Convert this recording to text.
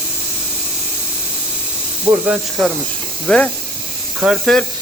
Buradan çıkarmış ve karter.